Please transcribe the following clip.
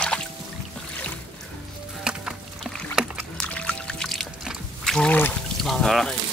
哦，好了。